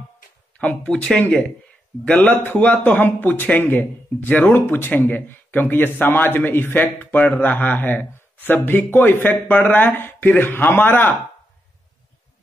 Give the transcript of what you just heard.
हम पूछेंगे, गलत हुआ तो हम पूछेंगे, जरूर पूछेंगे, क्योंकि ये समाज में इफेक्ट पड़ रहा है, सभी को इफेक्ट पड़ रहा है। फिर हमारा।